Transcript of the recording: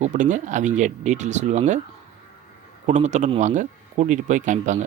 கூப்பிடுங்க, அவங்க டீட்டெயில் சொல்லுவாங்க. குடும்பத்துடன் வாங்க, கூட்டிகிட்டு போய் காமிப்பாங்க.